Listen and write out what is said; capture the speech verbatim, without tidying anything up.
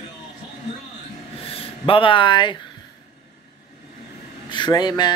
Bye-bye. Trey Man.